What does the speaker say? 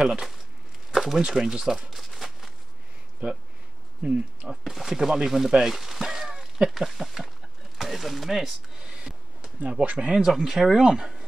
Repellent for windscreens and stuff. But I think I might leave them in the bag. It's a mess. Now I wash my hands, I can carry on.